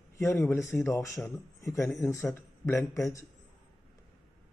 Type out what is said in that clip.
Here you will see the option you can insert blank page.